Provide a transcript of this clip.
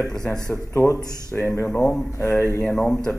A presença de todos, em meu nome e em nome também.